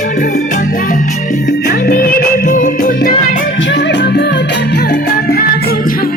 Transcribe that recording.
কোনো কথা। প্রাণের।